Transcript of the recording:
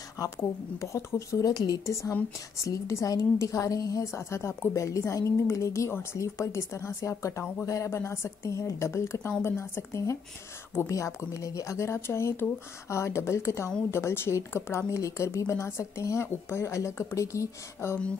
आपको बहुत खूबसूरत लेटेस्ट हम स्लीव डिज़ाइनिंग दिखा रहे हैं, साथ साथ आपको बेल्ट डिज़ाइनिंग भी मिलेगी और स्लीव पर किस तरह से आप कटाव वगैरह बना सकते हैं, डबल कटाव बना सकते हैं, वो भी आपको मिलेंगे। अगर आप चाहें तो डबल कटाव डबल शेड कपड़ा में लेकर भी बना सकते हैं, ऊपर अलग कपड़े की।